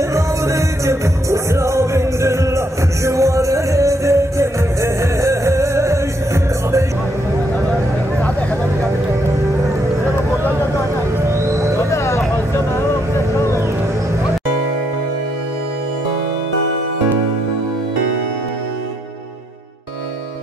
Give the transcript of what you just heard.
Silav dikim û silavên dil ji we re dikim.